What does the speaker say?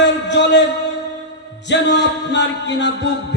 জলে যেন আপনার কিনা বুক।